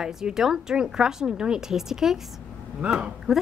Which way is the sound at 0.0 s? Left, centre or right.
Centre.